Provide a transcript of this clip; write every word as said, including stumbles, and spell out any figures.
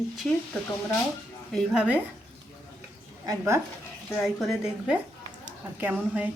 নিচ্ছি। তো তোমরাও এইভাবে একবার ট্রাই করে দেখবে আর কেমন হয়েছে।